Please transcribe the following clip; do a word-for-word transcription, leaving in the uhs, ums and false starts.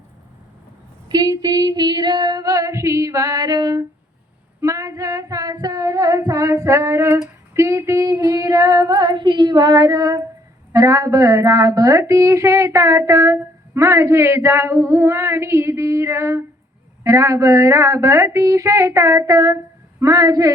किती हिरव शिवार माझ सासर सासर, किती हिरव शिवार. राब राबती शेतात माझे जाऊ आणि दीर, राब राबती शेतात माझे.